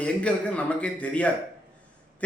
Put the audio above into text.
எங்கே இருக்குன்னு நமக்கே தெரியாது.